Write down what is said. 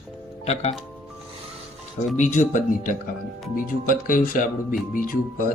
ટકા. હવે બીજું પદની ટકાવારી. બીજું પદ કયું છે આપણું? બી. બીજું પદ.